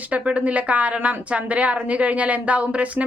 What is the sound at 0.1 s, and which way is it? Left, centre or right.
A woman's voice, right.